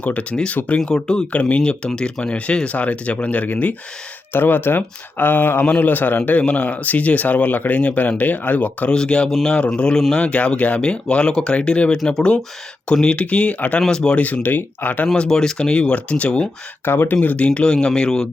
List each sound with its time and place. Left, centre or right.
0.0 s speech: left
8.9 s speech: centre
13.8 s speech: centre
14.2 s speech: left
15.0 s speech: centre
16.8 s speech: left
17.2 s speech: left